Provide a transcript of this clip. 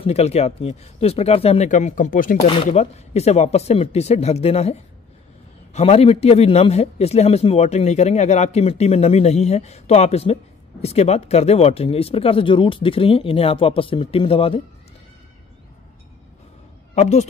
निकल के आती हैं। तो इस प्रकार से हमने कंपोस्टिंग करने के बाद इसे वापस से मिट्टी से ढक देना है। हमारी मिट्टी अभी नम है इसलिए हम इसमें वाटरिंग नहीं करेंगे। अगर आपकी मिट्टी में नमी नहीं है तो आप इसमें इसके बाद कर दें वाटरिंग। इस प्रकार से जो रूट्स दिख रही हैं इन्हें आप वापस से मिट्टी में दबा दें। अब दोस्तों।